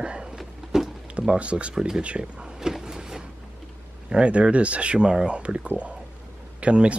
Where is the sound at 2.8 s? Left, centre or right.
Centre.